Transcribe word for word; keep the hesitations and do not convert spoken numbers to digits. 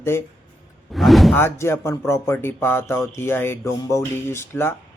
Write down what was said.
आणि आज जी आपण प्रॉपर्टी पाहत आहोत, ही आहे डोंबिवली ईस्टला.